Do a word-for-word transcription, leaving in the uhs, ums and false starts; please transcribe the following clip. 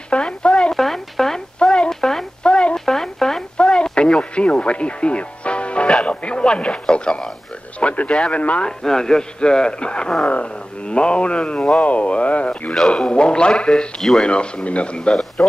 Fun, fun, fun, fun, fun, fun, fun, fun, fun, fun. And you'll feel what he feels. That'll be wonderful. Oh, come on, Driggers. What did you have in mind? No, just, uh, moaning low, huh? You know who won't like this. You ain't offering me nothing better.